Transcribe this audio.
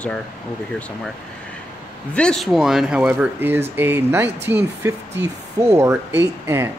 Are over here somewhere. This one, however, is a 1954 8N.